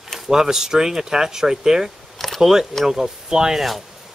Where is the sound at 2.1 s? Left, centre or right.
Centre.